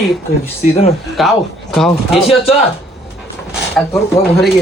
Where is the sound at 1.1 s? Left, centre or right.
Centre.